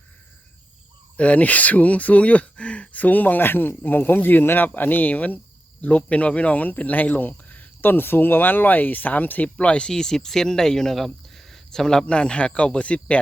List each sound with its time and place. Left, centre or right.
1.1 s speech: left